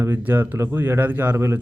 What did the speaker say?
విద్యార్థులకు ఏడాదికి 6,000.